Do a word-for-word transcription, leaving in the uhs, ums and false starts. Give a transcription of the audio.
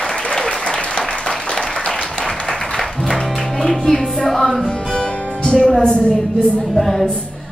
Thank you. So, um, today when I was visiting, visiting Buzz,